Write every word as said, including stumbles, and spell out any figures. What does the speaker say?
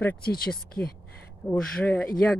Практически уже я.